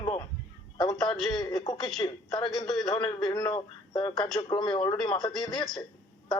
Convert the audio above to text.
এবং তার যে কুকিচিন, তারা কিন্তু এই ধরনের বিভিন্ন কার্যক্রমে অলরেডি মাথা দিয়ে দিয়েছে। তারা।